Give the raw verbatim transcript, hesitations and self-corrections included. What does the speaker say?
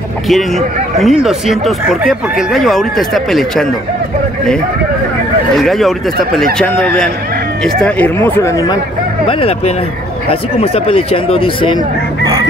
Quieren mil doscientos, ¿por qué? Porque el gallo ahorita está pelechando, ¿eh? El gallo ahorita está pelechando, vean, está hermoso el animal, vale la pena. Así como está pelechando, dicen.